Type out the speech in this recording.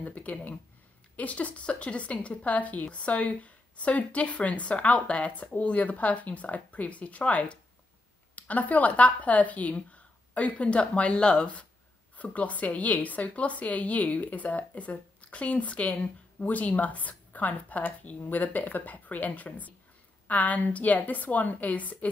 In the beginning. It's just such a distinctive perfume, so different, so out there to all the other perfumes that I've previously tried. And I feel like that perfume opened up my love for Glossier You. So Glossier You is a clean skin, woody musk kind of perfume with a bit of a peppery entrance. And yeah, this one is